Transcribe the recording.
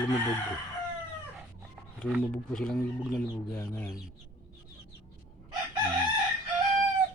Lumubog. Para lumubog po silang lubog na lubog. Yan, ngayon.